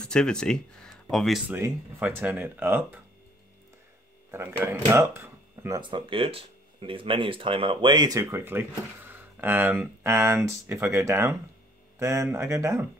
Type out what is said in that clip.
Sensitivity, obviously, if I turn it up, then I'm going up, and that's not good. And these menus time out way too quickly. And if I go down, then I go down.